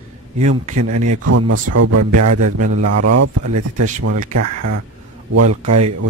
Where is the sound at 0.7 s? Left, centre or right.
Right.